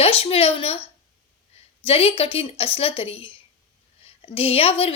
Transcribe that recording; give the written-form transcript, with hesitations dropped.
यश मिळवणं जरी कठीण असलं तरी ध्येयावर.